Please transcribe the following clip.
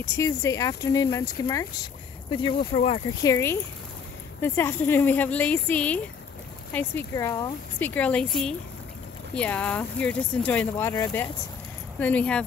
Tuesday afternoon Munchkin March with your Woofer Walker, Carrie. This afternoon we have Lacey. Hi, sweet girl. Sweet girl, Lacey. Yeah, you're just enjoying the water a bit. And then we have